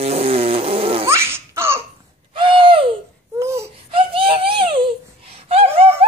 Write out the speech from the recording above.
Hey! Hi, baby! Hi, baby!